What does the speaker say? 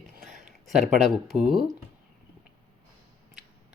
సరిపడా ఉప్పు.